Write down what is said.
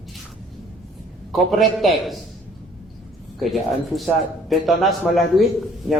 Corporate tax, kerajaan pusat. Petronas malah duit.